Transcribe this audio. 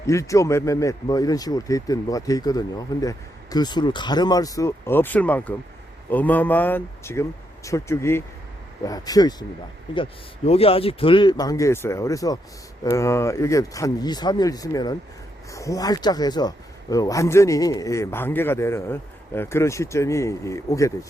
1조 몇몇몇 뭐 이런 식으로 돼 있던 뭐가 돼 있거든요. 근데 그 수를 가름할 수 없을 만큼 어마어마한 지금 철쭉이 피어 있습니다. 그러니까 여기 아직 덜 만개했어요. 그래서 이게 한 2, 3일 있으면은 활짝 해서 완전히 만개가 되는 그런 시점이 오게 되죠.